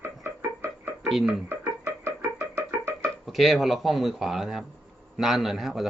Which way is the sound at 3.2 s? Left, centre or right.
Centre.